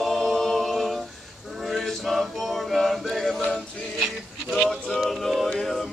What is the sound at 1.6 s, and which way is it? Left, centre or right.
Mantra, centre.